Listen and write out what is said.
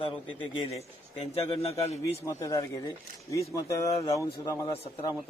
होते ते गेले. त्यांच्याकडनं काल 20 मतदार गेले. 20 मतदार जाऊन सुद्धा मला 17 मतं.